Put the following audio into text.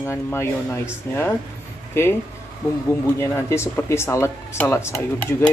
Dengan mayonnaise-nya. Oke, bumbu-bumbunya nanti seperti salad sayur juga.